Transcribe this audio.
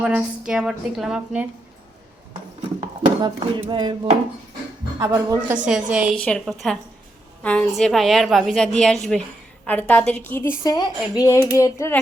আবার আজকে আবার দেখলাম আপনার বাপির ভাইয়ের বোন আবার বলতেছে যে ইসের কথা, যে ভাই আর ভাবি যা দিয়ে আসবে, আর তাদের কি দিছে বিয়েতে।